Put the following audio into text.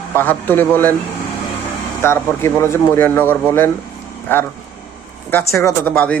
পাহাড়তলি বলেন, তারপর কি বলে যে মরিয়মনগর বলেন, আর গাছের কথা তো বাদই।